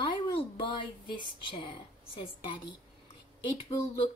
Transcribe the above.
I will buy this chair, says Daddy. It will look